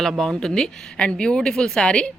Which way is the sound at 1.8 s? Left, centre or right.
Centre.